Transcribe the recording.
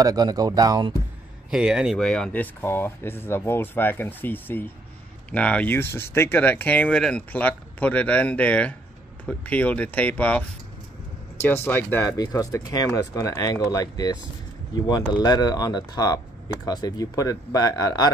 Gonna go down here anyway on this car. This is a Volkswagen CC. Now use the sticker that came with it and put it in there. Peel the tape off just like that, because the camera is gonna angle like this. You want the letter on the top, because if you put it back at other